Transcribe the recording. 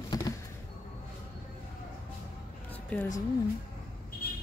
سوبر زوين.